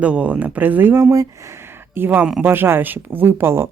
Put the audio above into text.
Задоволена призивами. І вам бажаю, щоб випало.